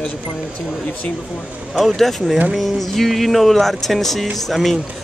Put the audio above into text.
Guys are playing a team that you've seen before? Oh, definitely. I mean, you know a lot of tendencies. I mean,